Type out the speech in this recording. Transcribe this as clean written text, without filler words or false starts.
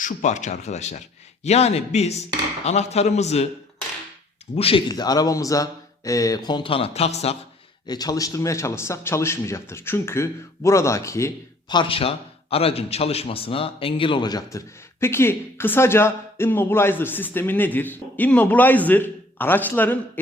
Şu parça arkadaşlar. Yani biz anahtarımızı bu şekilde arabamıza kontağına taksak, çalıştırmaya çalışsak çalışmayacaktır. Çünkü buradaki parça aracın çalışmasına engel olacaktır. Peki kısaca immobilizer sistemi nedir? Immobilizer araçların